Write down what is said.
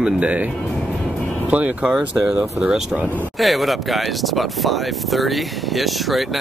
Day. Plenty of cars there though for the restaurant. Hey, what up guys? It's about 5:30-ish right now.